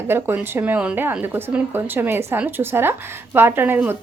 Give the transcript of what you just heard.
దగ్గర కొంచెమే ఉండే, అందుకోసం నేను కొంచెం వేసాను. చూసారా, వాటర్ అనేది మొత్తం.